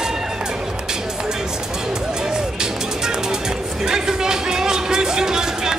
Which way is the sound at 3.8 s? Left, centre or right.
Centre.